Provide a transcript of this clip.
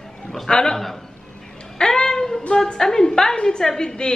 What's that now? But I mean, buying it every day.